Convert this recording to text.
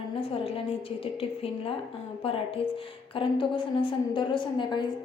स्वराजला न्यायचे होते टिफिनला पराठेच, कारण तो कसं ना दररोज संध्याकाळी.